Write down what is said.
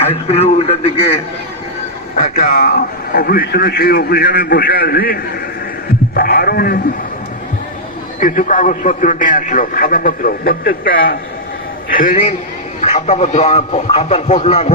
High স্কুলের উল্টার দিকে একটা অফিস ছিল, সেই অফিসে আমি বসে আছি। হারুন কিছু কাগজপত্র নিয়ে আসলো, খাতাপত্র, প্রত্যেকটা শ্রেণীর খাতাপত্র, খাতার পোটলা।